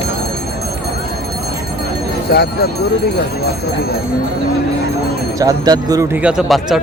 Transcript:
চার দাঁত গরু ঠিক আছে, বাচ্চা ঠিক আছে। চার দাঁত গরু ঠিক আছে, বাচ্চা।